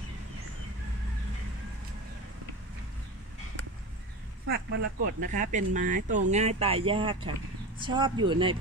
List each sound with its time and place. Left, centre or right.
4.5 s speech: right